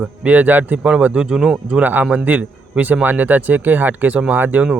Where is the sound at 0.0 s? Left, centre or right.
Centre.